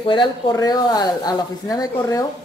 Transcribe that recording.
Fuera al correo, a la oficina de correo.